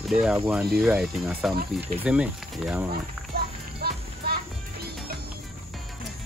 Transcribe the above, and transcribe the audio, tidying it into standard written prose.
They are going to do the right thing and some people, see me? Yeah, man.